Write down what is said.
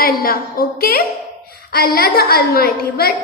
Allah, okay? Allah the Almighty. But